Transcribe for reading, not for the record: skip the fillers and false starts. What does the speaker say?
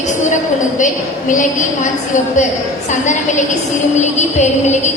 சூரக்குணுகை, மிளகி, மான் சிவப்பு, சந்தன மிளகி, சிறுமிளகி, பெருமிளகி,